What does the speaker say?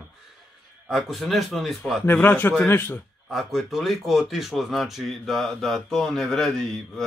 Ako se nešto ne isplati... Ne vraćate nešto. Ako je toliko otišlo, znači da to ne vredi.